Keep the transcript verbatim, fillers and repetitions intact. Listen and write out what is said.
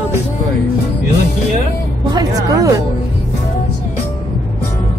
This place. You know here? Wow, it's good.